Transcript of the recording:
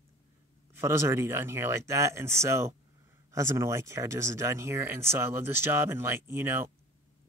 Photos already done here like that, and so husband and wife characters are done here, and so I love this job, and like, you know,